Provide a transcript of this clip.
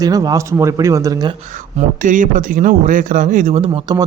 பார்த்தீங்கன்னா வாஸ்து முறைப்படி வந்துருங்க. மொத்த ஏரியா பார்த்தீங்கன்னா 1 ஏக்கராங்க. இது வந்து மொத்தமாக.